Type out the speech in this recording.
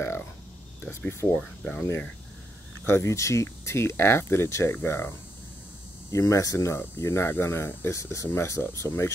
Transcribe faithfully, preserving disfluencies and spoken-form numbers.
That's before, down there. 'Cause if you cheat T after the check valve, you're messing up. You're not gonna, it's, it's a mess up. So make